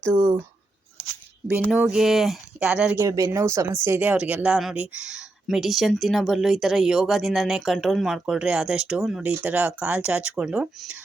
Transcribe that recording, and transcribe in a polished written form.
ಬೆನ್ನೋವಿಗೆ ಯಾರ್ಯಾರಿಗೆ ಬೆನ್ನೋವು ಸಮಸ್ಯೆ ಇದೆ ಅವರಿಗೆಲ್ಲ ನೋಡಿ, ಮೆಡಿಷನ್ ತಿನ್ನೋ ಬದಲು ಈ ಥರ ಯೋಗದಿಂದನೇ ಕಂಟ್ರೋಲ್ ಮಾಡಿಕೊಳ್ರಿ ಆದಷ್ಟು. ನೋಡಿ, ಈ ಥರ ಕಾಲು ಚಾಚಿಕೊಂಡು.